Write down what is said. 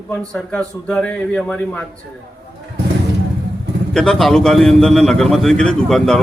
પણ સરકાર સુધારે એવી અમારી માગ છે. કેટલા તાલુકાની અંદર ને નગરમાં થઈને કેટલી દુકાનદારો?